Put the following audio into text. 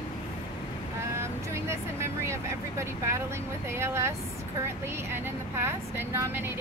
Doing this in memory of everybody battling with ALS currently and in the past, and nominating.